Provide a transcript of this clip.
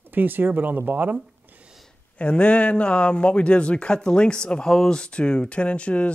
piece here, but on the bottom. And then what we did is we cut the lengths of hose to 10 inches,